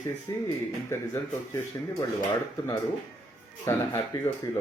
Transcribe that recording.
చేసి ఇంత రిజల్ట్ వచ్చేసింది. వాళ్ళు వాడుతున్నారు, చాలా హ్యాపీగా ఫీల్.